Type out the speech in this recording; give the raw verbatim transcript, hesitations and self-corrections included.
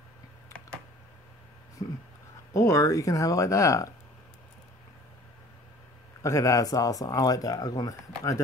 Or you can have it like that. Okay, that's awesome. I like that. I'm gonna, I